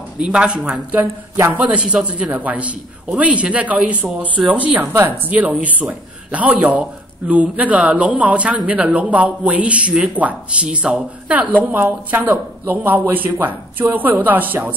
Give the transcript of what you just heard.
淋巴循环跟养分的吸收之间的关系。我们以前在高一说，水溶性养分直接溶于水，然后由那个绒毛腔里面的绒毛微血管吸收，那绒毛腔的绒毛微血管就会汇流到小。